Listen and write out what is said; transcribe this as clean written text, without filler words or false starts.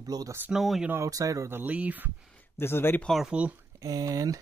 Blow the snow, you know, outside, or the leaf. This is very powerful, and